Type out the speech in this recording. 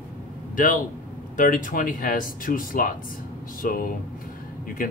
Dell 3020 has two slots, so you can